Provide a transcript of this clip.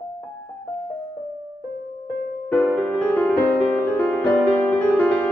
(no speech)